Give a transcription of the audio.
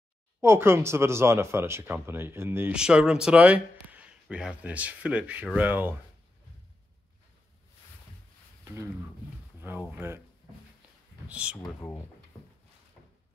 Welcome to the Designer Furniture Company. In the showroom today, we have this Philippe Hurel blue velvet swivel.